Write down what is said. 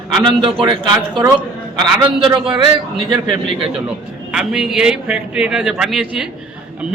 আনন্দ করে কাজ করুক আর আনন্দ করে নিজের ফ্যামিলিকে চলুক। আমি এই ফ্যাক্টরিটা যে বানিয়েছি।